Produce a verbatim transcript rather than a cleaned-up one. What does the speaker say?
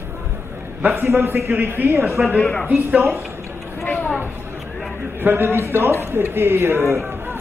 Maximum Security, un cheval de distance. Cheval de distance qui a été euh,